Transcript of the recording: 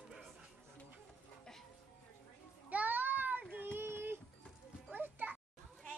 Doggy! What's that?